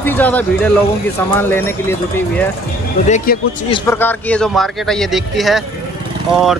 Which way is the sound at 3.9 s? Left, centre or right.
Centre.